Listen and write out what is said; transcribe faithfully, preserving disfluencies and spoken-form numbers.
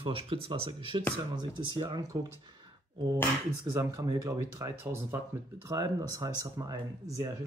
Vor Spritzwasser geschützt, wenn man sich das hier anguckt. Und insgesamt kann man hier, glaube ich, dreitausend Watt mit betreiben. Das heißt, hat man einen sehr